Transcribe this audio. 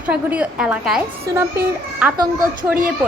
সাগরীয় এলাকায় সুনামির আতঙ্ক ছড়িয়ে।